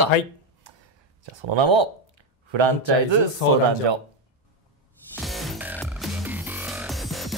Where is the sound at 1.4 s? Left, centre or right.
Right.